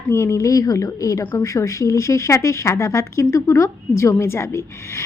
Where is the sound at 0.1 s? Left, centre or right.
Left.